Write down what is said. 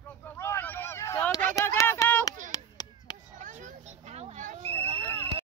Go, go, go, go, go!